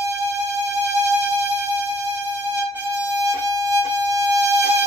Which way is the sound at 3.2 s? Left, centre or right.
Right.